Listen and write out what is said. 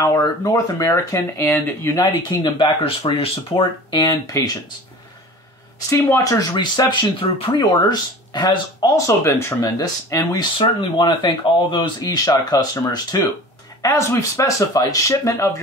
Our North American and United Kingdom backers for your support and patience. Steamwatcher's reception through pre-orders has also been tremendous, and we certainly want to thank all those eShop customers too. As we've specified, shipment of